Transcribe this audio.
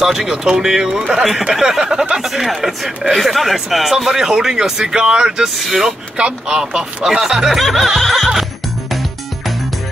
Massaging your toenail. It's not a somebody holding your cigar, just, you know, come, puff.